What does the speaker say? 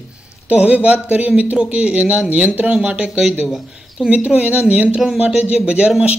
તો હવે વાત કરીએ મિત્રો કે એના નિયંત્રણ માટે કઈ દવા. તો મિત્રો, એના નિયંત્રણ માટે જે બજારમાં